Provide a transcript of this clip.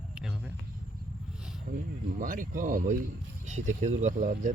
এভাবে। ওই মারি কম, ওই শীতে খেজুর গাছ লাগার যায়।